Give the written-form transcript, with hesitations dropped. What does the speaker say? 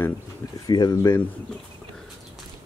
And if you haven't been